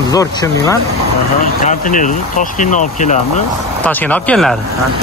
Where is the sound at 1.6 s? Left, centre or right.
Left.